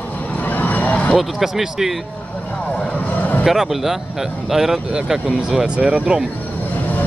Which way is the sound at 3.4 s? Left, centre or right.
Centre.